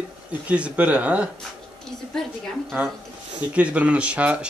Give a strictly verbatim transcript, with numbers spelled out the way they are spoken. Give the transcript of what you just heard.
Ikki yuz bir, ha? Ikki yuz bir deganmi? Ha. Ikki yuz bir mana.